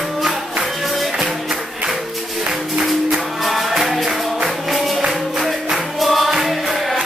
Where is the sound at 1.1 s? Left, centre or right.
Centre.